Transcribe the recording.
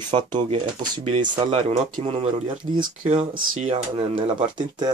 Fatto che è possibile installare un ottimo numero di hard disk sia nella parte interna.